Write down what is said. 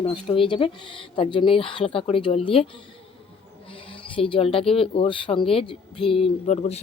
নষ্ট হয়ে যাবে। তার জন্যে হালকা করে জল দিয়ে সেই জলটাকে ওর সঙ্গে বরবটির।